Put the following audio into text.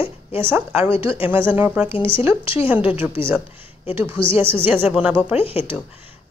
এয়া চাওক, আৰু এইটো এমাজনৰ পৰা কিনিছিলোঁ 300 ৰুপিজত। এইটো ভুজিয়া চুজিয়া যে বনাব পাৰি সেইটো।